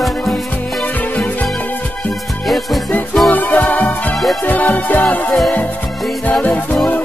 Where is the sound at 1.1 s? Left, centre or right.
Left.